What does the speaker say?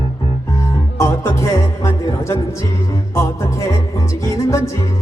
어떻게 만들어졌는지, 어떻게 움직이는 건지.